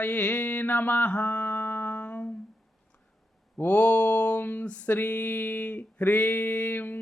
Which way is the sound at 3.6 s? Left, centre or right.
Left.